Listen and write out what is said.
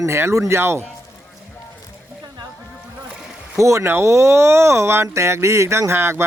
แหรุ่นเยาว์ พูดนะโอ้ วานแตกดีอีกตั้งหาก